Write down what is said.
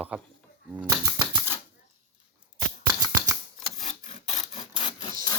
ครับ